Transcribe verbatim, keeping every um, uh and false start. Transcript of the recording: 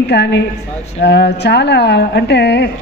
కానీ చాలా అంటే.